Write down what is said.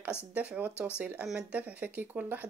الدفع والتوصيل. اما الدفع فكيكون لحظة.